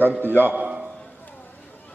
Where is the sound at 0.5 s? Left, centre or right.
Right.